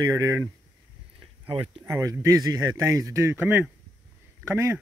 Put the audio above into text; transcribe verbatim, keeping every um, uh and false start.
There, I was I was busy, had things to do. Come here. Come here.